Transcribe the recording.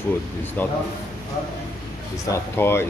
Food. It's not toy.